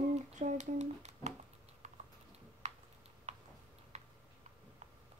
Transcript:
Dragon.